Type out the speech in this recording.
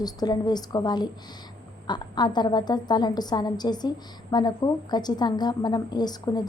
దుస్తులను వేసుకోవాలి. ఆ తర్వాత తలంటు స్నానం చేసి మనకు ఖచ్చితంగా మనం వేసుకునే.